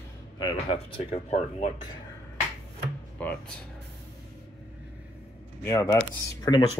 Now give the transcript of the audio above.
I would have to take it apart and look. But yeah, that's pretty much